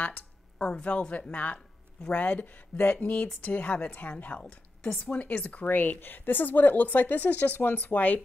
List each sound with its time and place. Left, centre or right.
0.0 s a sound: left
0.8 s speech: left
4.4 s speech: centre
5.7 s speech: left